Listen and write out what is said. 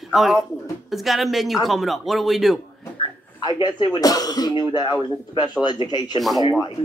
Oh, it's got a menu coming up. What do we do? I guess it would help if you knew that I was in special education my whole life.